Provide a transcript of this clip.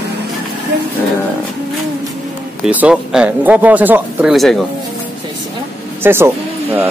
Nah, besok, engko apa sesuk rilis engko? Sesuk. Nah,